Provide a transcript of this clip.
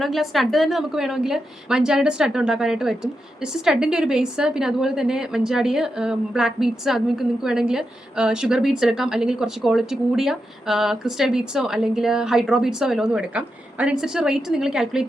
വേണമെങ്കിൽ ആ സ്റ്റഡ് തന്നെ നമുക്ക് വേണമെങ്കിൽ മഞ്ചാടിയുടെ സ്റ്റഡ് ഉണ്ടാക്കാനായിട്ട് പറ്റും. ജസ്റ്റ് സ്റ്റഡിന്റെ ഒരു ബേസ്, പിന്നെ അതുപോലെ തന്നെ മഞ്ചാടി ബ്ലാക്ക് ബീഡ്സ്, അത് നിങ്ങൾക്ക് വേണമെങ്കിൽ ഷുഗർ ബീഡ്സ് എടുക്കാം, അല്ലെങ്കിൽ കുറച്ച് ക്വാളിറ്റി കൂടിയ ക്രിസ്റ്റൽ ബീഡ്സോ അല്ലെങ്കിൽ ഹൈഡ്രോ ബീഡ്സോ വല്ലതും എടുക്കാം. അതിനനുസരിച്ച് റേറ്റ് നിങ്ങൾ കാൽക്കുലേറ്റ്.